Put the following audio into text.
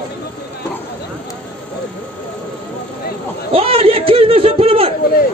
Ol, 200 ming so'm puli bor.